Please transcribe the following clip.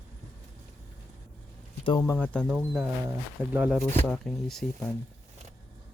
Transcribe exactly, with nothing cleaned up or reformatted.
Ito ang mga tanong na naglalaro sa aking isipan.